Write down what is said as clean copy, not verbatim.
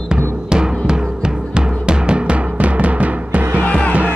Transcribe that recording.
(no speech)